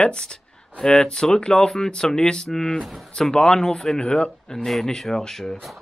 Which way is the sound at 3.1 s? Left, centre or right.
Centre.